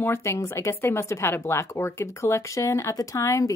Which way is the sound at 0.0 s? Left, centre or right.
Left.